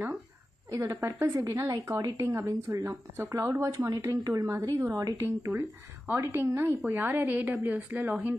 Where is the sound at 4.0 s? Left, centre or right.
Right.